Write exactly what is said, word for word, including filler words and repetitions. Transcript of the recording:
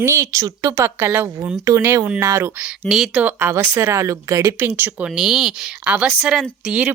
నీ చుట్టుపక్కల ఉంటూనే ఉన్నారు. నీతో అవసరాలు గడిపించుకొని అవసరం తీరి.